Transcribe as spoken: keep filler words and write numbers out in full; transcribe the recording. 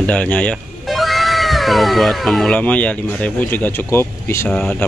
Modalnya ya. Kalau buat pemula mah ya lima ribu juga cukup, bisa.